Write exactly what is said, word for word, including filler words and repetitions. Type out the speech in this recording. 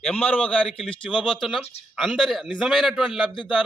MRO గారికి list ఇవ్వబోతున్నాం. అందరి నిజమైనటువంటి లబ్ధిదారులు.